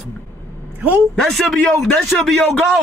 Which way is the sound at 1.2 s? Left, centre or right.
Centre.